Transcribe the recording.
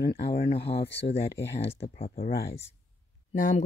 An hour and a half so that it has the proper rise. Now I'm